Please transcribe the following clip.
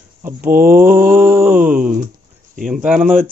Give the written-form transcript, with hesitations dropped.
అబ్బో ఎంత ఆనందం.